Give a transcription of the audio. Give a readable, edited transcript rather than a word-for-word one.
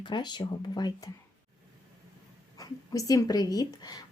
Найкращого, бувайте! Усім привіт!